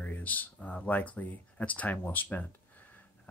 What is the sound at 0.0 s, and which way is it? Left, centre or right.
Speech, centre.